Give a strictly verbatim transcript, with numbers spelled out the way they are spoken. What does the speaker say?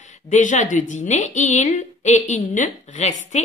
Déjà de dîner, il et il ne restait.